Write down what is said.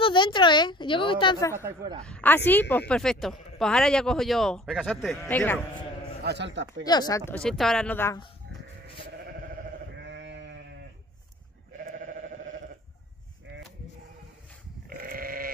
Dentro, ¿eh? Yo creo que están... Ah, sí, pues perfecto. Pues ahora ya cojo yo. Venga, salte. Venga. Ah, salta. Venga, yo salto, si esto ahora no da.